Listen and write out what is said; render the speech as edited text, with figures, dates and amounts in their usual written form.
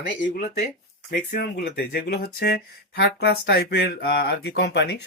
মানে এগুলোতে ম্যাক্সিমাম গুলোতে যেগুলো হচ্ছে থার্ড ক্লাস টাইপের আর কি কোম্পানি।